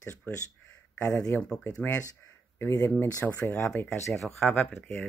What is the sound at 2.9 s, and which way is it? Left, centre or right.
Speech, left.